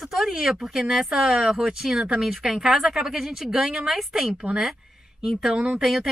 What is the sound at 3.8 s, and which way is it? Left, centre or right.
Speech, centre.